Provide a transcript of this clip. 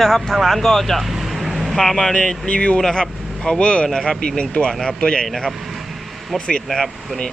นะครับทางร้านก็จะ พามาในรีวิวนะครับ power นะครับอีกหนึ่งตัวนะครับ ตัวใหญ่นะครับ MOSFET นะครับตัวนี้